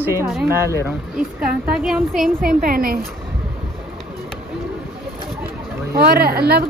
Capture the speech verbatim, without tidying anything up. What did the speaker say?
Same मैं ले रहा हूँ इसका, ताकि हम सेम सेम पहने। और लव।